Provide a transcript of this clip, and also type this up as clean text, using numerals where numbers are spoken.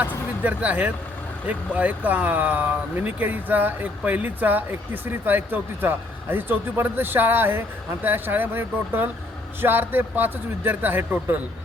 पाचच विद्यार्थी आहेत. एक एक मिनी केजीचा, एक पहिलीचा, एक तिसरीचा, एक चौथीचा, अशी चौथीपर्यंत शाळा आहे. आणि त्या शाळेमध्ये टोटल 4 ते 5च विद्यार्थी आहेत टोटल.